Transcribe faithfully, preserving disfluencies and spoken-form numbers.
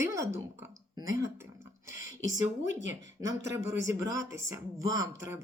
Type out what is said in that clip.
Позитивна думка, негативна. І сьогодні нам треба розібратися, вам треба.